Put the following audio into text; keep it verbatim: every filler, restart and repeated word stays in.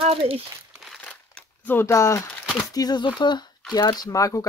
Habe ich, so, da ist diese Suppe, die hat Marco